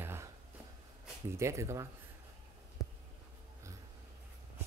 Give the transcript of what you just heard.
Nghỉ Tết rồi các bác.